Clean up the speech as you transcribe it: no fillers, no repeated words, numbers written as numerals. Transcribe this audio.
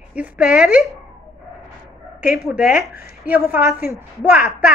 Espere, quem puder, e eu vou falar assim, boa tarde.